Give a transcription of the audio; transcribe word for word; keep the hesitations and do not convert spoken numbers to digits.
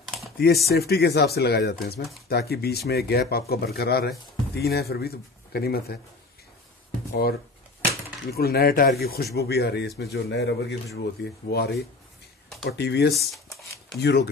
तो ये सेफ्टी के हिसाब से लगाए जाते हैं इसमें, ताकि बीच में गैप आपका बरकरार है। तीन है फिर भी तो गनीमत है। और बिल्कुल नए टायर की खुशबू भी आ रही है इसमें, जो नए रबर की खुशबू होती है वो आ रही है। और T V S euro.